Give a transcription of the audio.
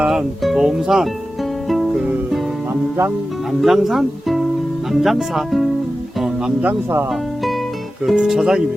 도음산 그 남장사? 남장사 그 주차장입니다.